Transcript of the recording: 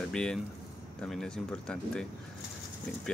Bien, también es importante limpiar.